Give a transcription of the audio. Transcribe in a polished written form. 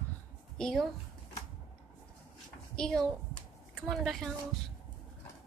Eagle. Eagle. Come on, back house.